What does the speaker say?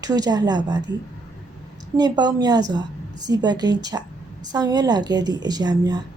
ထူးခြားလှပါသည်။နှစ်ပေါင်းများစွာစီမံကိန်းချဆောင်ရွက်လာခဲ့သည့်အရာများ။